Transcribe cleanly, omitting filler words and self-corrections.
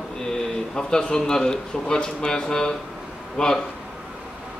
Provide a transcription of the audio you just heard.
Hafta sonları sokağa çıkma yasağı var.